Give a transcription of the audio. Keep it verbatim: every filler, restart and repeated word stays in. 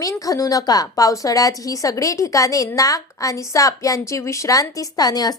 खणू नका. पावसाळ्यात ही सगळी ठिकाणे नाग आणि साप यांची विश्रांती स्थाने असतात.